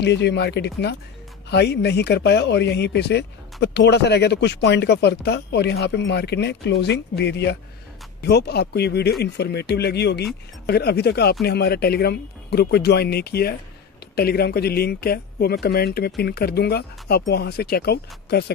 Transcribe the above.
इसलिए जो ये मार्केट इतना हाई नहीं कर पाया और यहीं पे से थोड़ा सा रह गया, तो कुछ पॉइंट का फ़र्क था और यहाँ पे मार्केट ने क्लोजिंग दे दिया। I hope आपको ये वीडियो इन्फॉर्मेटिव लगी होगी। अगर अभी तक आपने हमारा टेलीग्राम ग्रुप को ज्वाइन नहीं किया है तो टेलीग्राम का जो लिंक है वो मैं कमेंट में पिन कर दूंगा, आप वहाँ से चेकआउट कर सकते हैं।